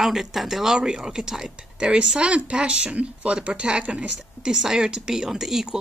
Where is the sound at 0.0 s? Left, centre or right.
Centre.